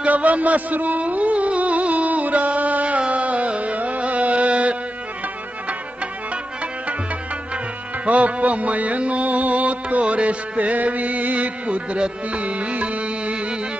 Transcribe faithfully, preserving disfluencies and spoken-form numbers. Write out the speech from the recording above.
کوه مسرورا، او په مینو تورې شپې وي قدرتي.